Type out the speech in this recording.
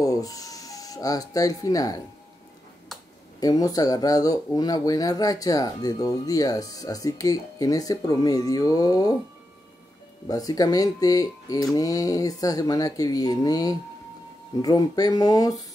Hasta el final. Hemos agarrado una buena racha de 2 días, así que en ese promedio, básicamente en esta semana que viene, rompemos.